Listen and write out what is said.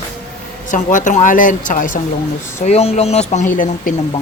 Isang 4 allen, tsaka isang long nose. So yung long nose, panghila ng pin ng bangka.